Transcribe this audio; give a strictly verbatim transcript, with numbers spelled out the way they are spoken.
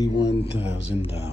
One thousand dollars.